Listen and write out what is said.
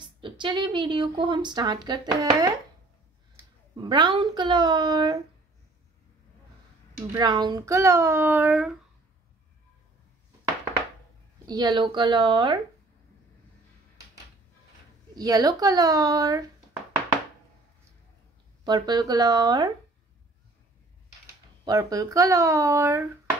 तो चलिए वीडियो को हम स्टार्ट करते हैं। Brown colour, brown colour, yellow colour, yellow colour, purple colour, purple colour.